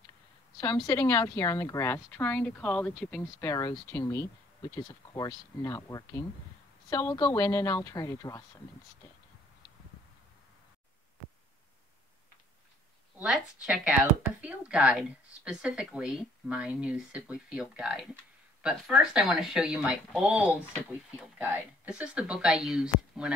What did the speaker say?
So I'm sitting out here on the grass trying to call the chipping sparrows to me, which is of course not working. So we'll go in and I'll try to draw some instead. Let's check out a field guide, specifically my new Sibley Field Guide. But first I want to show you my old Sibley Field Guide. This is the book I used when